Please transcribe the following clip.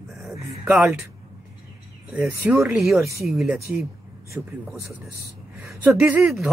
the cult, surely he or she will achieve Supreme Consciousness. So this is